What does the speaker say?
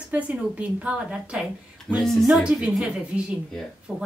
Person who will be in power that time will not even have a vision for what.